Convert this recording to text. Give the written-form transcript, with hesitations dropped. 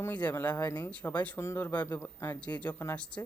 ঝামেলা হয়নি, সবাই সুন্দরভাবে যে যখন আসছে।